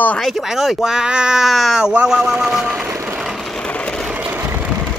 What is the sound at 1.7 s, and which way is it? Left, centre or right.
Speech, centre.